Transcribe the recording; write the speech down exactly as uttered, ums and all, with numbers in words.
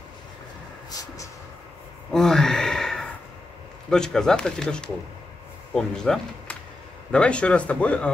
Ой. Дочка, завтра тебе в школу. Помнишь, да? Давай еще раз с тобой.